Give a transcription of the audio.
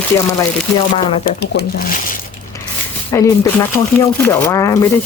เตรียมอะไรไปเที่ยวบ้างนะจ๊ะทุกคนจ้า ไอรินเป็นนักท่องเที่ยวที่แบบว่าไม่ได้